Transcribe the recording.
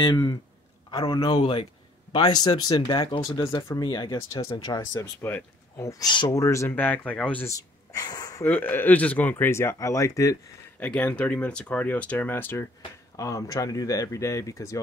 I don't know, like biceps and back also does that for me. I guess chest and triceps, but shoulders and back, like I was just, it was just going crazy. I liked it. Again, 30 minutes of cardio, Stairmaster. Trying to do that every day because you